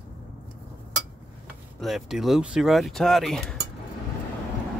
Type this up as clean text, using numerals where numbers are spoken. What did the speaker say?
Lefty loosey, righty tighty.